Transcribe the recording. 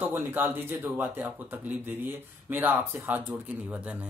को निकाल दीजिए जो बातें आपको तकलीफ दे रही है। मेरा आपसे हाथ जोड़ के निवेदन है।